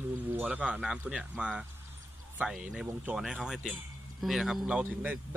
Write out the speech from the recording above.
มูลวัวแล้วก็น้ำตัวเนี้ยมา ใส่ในวงจรให้เขาให้เต็มนี่นะครับเราถึงได้